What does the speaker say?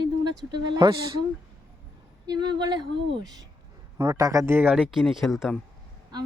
তোমরা ছোটবেলায় হোস। এরকম এমন বলে হোস। আমরা টাকা দিয়ে গাড়ি কিনে খেলতাম।